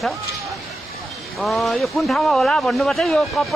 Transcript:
यो कुन ठाउँमा होला भन्नुभएको छ यो।